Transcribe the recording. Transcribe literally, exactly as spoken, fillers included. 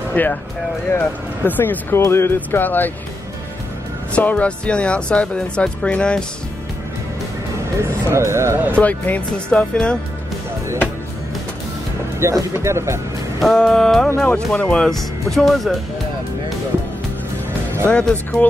Yeah. Hell yeah. This thing is cool, dude. It's got like, it's all rusty on the outside, but the inside's pretty nice. Oh, yeah. For like paints and stuff, you know? Yeah, where'd you pick that up at? Uh, I don't know which one it was. Which one was it? Uh, I got this cool